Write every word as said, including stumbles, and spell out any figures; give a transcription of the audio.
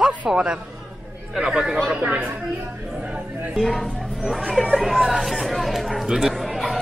Lá fora. É, lá pode ter lugar pra comer, né?